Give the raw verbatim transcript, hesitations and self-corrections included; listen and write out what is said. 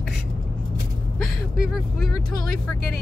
We were we were totally forgetting.